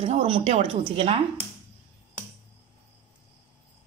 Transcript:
ஒரு முட்டையை உடச்சி ஊற்றிக்கலாம்.